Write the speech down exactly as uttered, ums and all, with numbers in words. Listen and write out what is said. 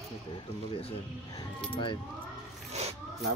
Ito, itong babi, sir. twenty-five.